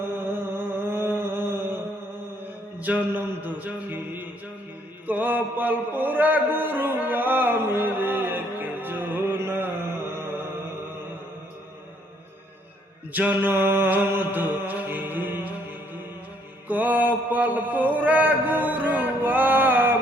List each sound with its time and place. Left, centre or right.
0.0 s music: right
5.0 s a sound: right
13.1 s music: right
16.6 s mantra: right